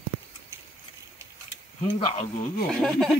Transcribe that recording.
Không đỏ rồi.